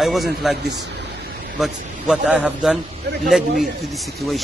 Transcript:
I wasn't like this, but what I have done led me to this situation.